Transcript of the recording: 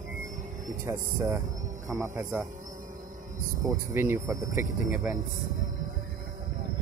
Which has come up as a sports venue for the cricketing events.